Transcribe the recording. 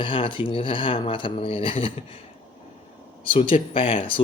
5ทิ้งเลยถ้า5มาทำยังไงเนี่ย078